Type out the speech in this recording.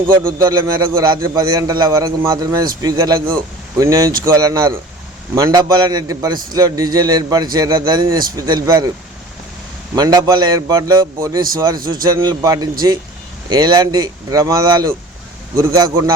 Court ఉత్తర్వుల మేరకు రాత్రి 10 గంటల వరకు మాత్రమే స్పీకర్లకు వినియోగించుకోవాలన్నారు. మండపాల ఎట్టి పరిస్థితుల్లో డీజేలు ఏర్పాటు చేయరాదని ఎస్పీ తెలిపారు. మండపాల ఏర్పాటులో పోలీసు వారి సూచనలు పాటించి ఎలాంటి ప్రమాదాలు గురికాకుండా.